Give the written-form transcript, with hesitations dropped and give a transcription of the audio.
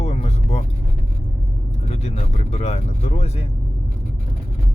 Бо людина прибирає на дорозі.